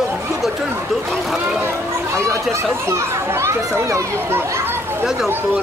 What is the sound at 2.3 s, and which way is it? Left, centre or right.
Speech, right.